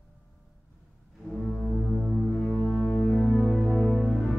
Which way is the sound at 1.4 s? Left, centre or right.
Centre.